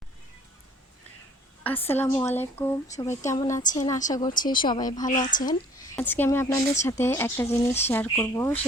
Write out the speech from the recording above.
আসসালামু আলাইকুম, সবাই কেমন আছেন? আশা করছি সবাই ভালো আছেন। আজকে আমি আপনাদের সাথে একটা জিনিস শেয়ার করব।